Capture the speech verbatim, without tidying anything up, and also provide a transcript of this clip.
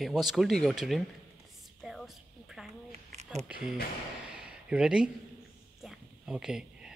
What school do you go to, Reem? Spells Primary. Okay. You ready? Yeah. Okay.